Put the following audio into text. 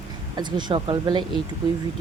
আজকে সকালবেলায় এইটুকুই ভিডিও।